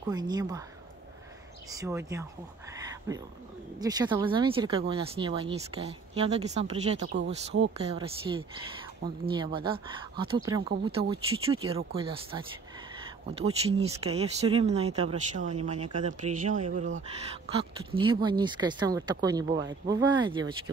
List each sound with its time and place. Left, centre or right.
0.1 s speech: centre
1.7 s speech: centre
3.8 s speech: centre
7.1 s speech: right
7.7 s speech: right